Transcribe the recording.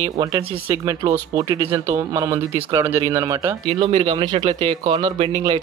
110cc segment లో sporty design తో మనం ముందుకు తీసుకురావడం జరిగిందనమాట. దీనిలో మీరు గమనించినట్లయితే corner bending light.